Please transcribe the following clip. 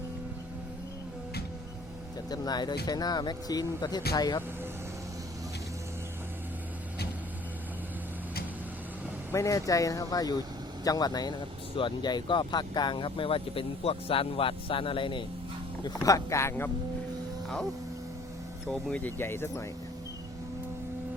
จัดจำหน่ายโดย China Machine ประเทศไทยครับ ไม่แน่ใจนะครับว่าอยู่จังหวัดไหนนะครับ ส่วนใหญ่ก็ภาคกลางครับ ไม่ว่าจะเป็นพวกซานวัดซานอะไรนี่อยู่ภาคกลางครับ เอา โชว์มือใหญ่ๆสักหน่อย